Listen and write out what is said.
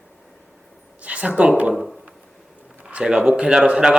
사사건건 제가 목회자로 살아가.